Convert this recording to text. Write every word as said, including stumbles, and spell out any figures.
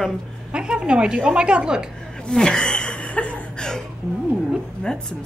I have no idea. Oh my God, look. Ooh, that's some